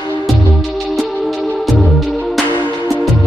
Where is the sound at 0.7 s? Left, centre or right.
Centre.